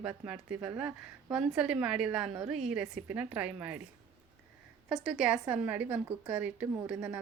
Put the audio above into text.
ಬಾತ್ ಮಾಡ್ತೀವಲ್ಲ, ಒಂದ್ಸಲಿ ಮಾಡಿಲ್ಲ ಅನ್ನೋರು ಈ ರೆಸಿಪಿನ ಟ್ರೈ ಮಾಡಿ. First gas on ಮಾಡಿ ಒಂದು ಕುಕ್ಕರ್ ಇಟ್ಟು 3ರಿಂದ 4.